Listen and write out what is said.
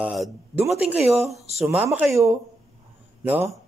Dumating kayo, sumama kayo, no?